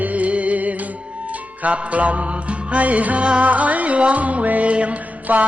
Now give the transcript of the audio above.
ง ขับกล่อมให้หายวังเวง